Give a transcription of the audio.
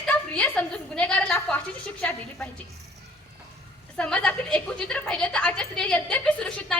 प्रिय समजून गुन्हेगाराला फाशीची शिक्षा दिली पाहिजे. समाजातील एकूण चित्र पाहिले तर आजच्या स्त्रिया यद्यपि सुरक्षित नाही.